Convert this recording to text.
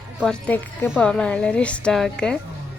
പുറത്തേക്കൊക്കെ പോകാൻ വളരെ ഇഷ്ടമാണ് അവൾക്ക്.